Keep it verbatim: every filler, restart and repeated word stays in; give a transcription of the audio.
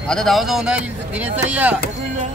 අද දවස හොඳයි දිනේෂ් අයියා.